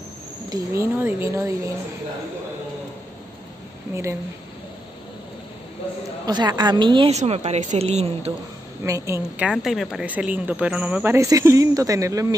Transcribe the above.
Divino, divino, divino. Miren. O sea, a mí eso me parece lindo. Me encanta y me parece lindo, pero no me parece lindo tenerlo en mi